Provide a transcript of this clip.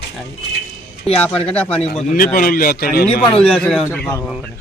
అది. ఆ పని కంటే ఆ పనికి పోతుంటాడు. అన్ని పనులు చేస్తాడు. అన్ని పనులు చేస్తూనే ఉంటాడు పాపం.